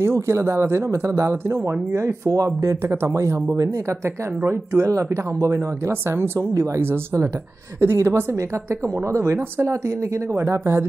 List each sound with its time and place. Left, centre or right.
0.0 s speech: right
4.5 s speech: right
4.9 s speech: right